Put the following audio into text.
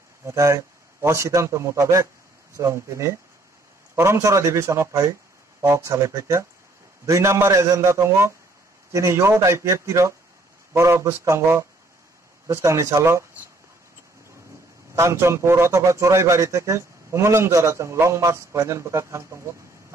Hwnkhe o siddhanto mutabek chwng tini Koromchora division o phai kok salai phaikha. 2 number agenda tongo chini youth IPFT rok borok bwskango, bwskangni salo Kanchanpur othoba Churaibari theke Khumulwng jora chwng long march khlainani bwkhak thang tongo.